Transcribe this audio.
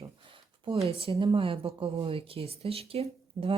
В поясі немає бокової кісточки. 2